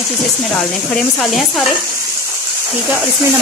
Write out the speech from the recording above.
चीज़ें इसमें डाल दें, खड़े मसाले हैं सारे, ठीक है। और इसमें।